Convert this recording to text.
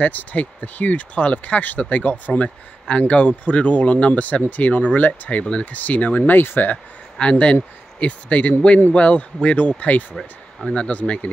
Take the huge pile of cash that they got from it and go and put it all on number 17 on a roulette table in a casino in Mayfair. And then if they didn't win, well, we'd all pay for it. I mean, that doesn't make any